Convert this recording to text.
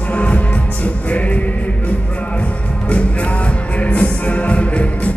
To pay the price, but not listening.